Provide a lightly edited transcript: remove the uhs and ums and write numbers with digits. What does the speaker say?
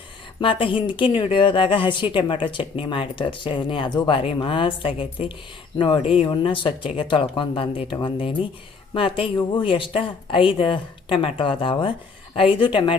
ಮತ್ತು ಹಿಂದ್ಕಿನ ವಿಡಿಯೋದಾಗ ಹಸಿ ಟೊಮೆಟೊ ಚಟ್ನಿ ಮಾಡಿ ತೋರಿಸಿದ್ದೀನಿ, ಅದು ಭಾರಿ ಮಸ್ತ್ ಆಗೈತಿ ನೋಡಿ. ಇವನ್ನ ಸ್ವಚ್ಛಗೆ ತೊಳ್ಕೊಂಡು ಬಂದು ಇಟ್ಕೊಂಡೇನಿ. ಮತ್ತು ಇವು ಎಷ್ಟು 5 ಟೊಮೆಟೊ ಅದಾವ. 5 ಟೊಮೆಟೊ.